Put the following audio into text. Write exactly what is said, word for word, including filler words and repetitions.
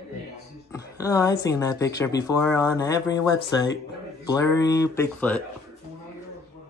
Oh, I've seen that picture before on every website. Blurry Bigfoot.